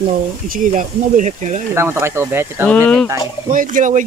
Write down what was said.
No, enseguida, man overheat na lang. Kita mo to kay overheat, kita overheat tayo. Wait, gila, wait.